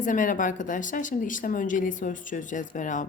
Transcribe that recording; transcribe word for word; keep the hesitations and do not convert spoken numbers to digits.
Herkese merhaba arkadaşlar. Şimdi işlem önceliği sorusu çözeceğiz beraber.